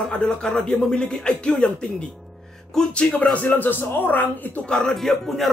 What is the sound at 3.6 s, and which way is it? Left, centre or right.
Speech, left.